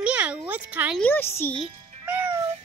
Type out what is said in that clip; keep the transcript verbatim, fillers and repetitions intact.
Meow, what can you see? Meow.